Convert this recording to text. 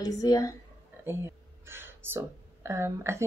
Yeah. So I think.